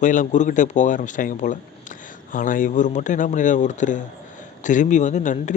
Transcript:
போய் எல்லாம் குறுக்கிட்டே போக ஆரம்பிச்சிட்டாங்க போல். ஆனால் இவர் மட்டும் என்ன பண்ணிடுறாரு, ஒருத்தர் திரும்பி வந்து நன்றி.